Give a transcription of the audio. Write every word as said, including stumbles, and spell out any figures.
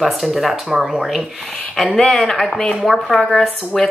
Bust into that tomorrow morning. And then I've made more progress with